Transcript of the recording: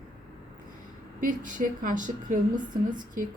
Bir kişiye karşı kırılmışsınız ki.